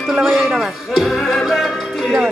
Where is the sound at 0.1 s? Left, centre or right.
Centre.